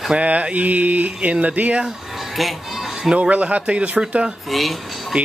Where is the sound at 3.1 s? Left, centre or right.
Right.